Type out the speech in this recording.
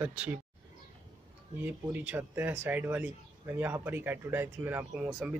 अच्छी। ये पूरी छत है साइड वाली, मैंने यहाँ पर ही काट उड़ाई थी, मैंने आपको मौसम भी।